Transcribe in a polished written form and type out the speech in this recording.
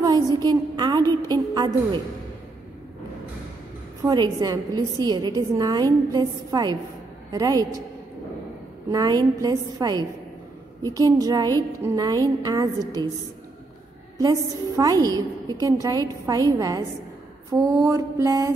You can add it in other way. For example, you see here it is 9 plus 5, right? 9 plus 5. You can write 9 as it is. Plus 5, you can write 5 as 4 plus